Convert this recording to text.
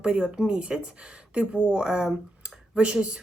Період місяць, типу, ви щось.